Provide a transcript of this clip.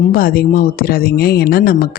ரொம்ப அதிகமாக ஊற்றிடாதீங்க, ஏன்னா நமக்கு.